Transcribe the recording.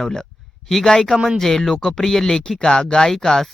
ही गायिका म्हणजे लोकप्रिय लेखिका, गायिका.